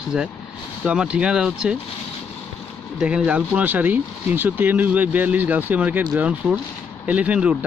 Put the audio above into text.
যায়। তো আমার ঠিকানাটা হচ্ছে দেখেন যে আলপনা sari, 393/42 Gausia market, ground floor, Elephant Road.